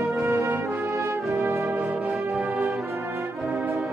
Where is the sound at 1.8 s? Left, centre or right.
Right.